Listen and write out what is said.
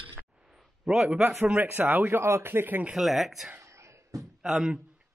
Right, we're back from Rexall. We got our click and collect.